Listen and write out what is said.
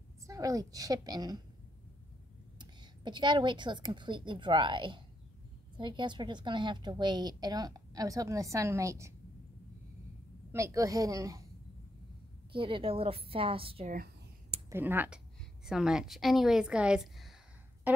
It's not really chipping, but you got to wait till it's completely dry. So I guess we're just going to have to wait. I was hoping the sun might go ahead and get it a little faster, but not so much. Anyways, guys, I